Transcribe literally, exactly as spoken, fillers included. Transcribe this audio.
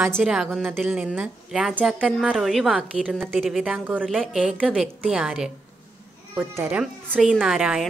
ഹാജരാകുന്നതിൽ നിന്ന് രാജാക്കന്മാർ ഒഴിവാക്കിയിരുന്ന തിരുവിതാംകൂറിലെ ഏക വ്യക്തി ആര്? ഉത്തരം ശ്രീനാരായണ.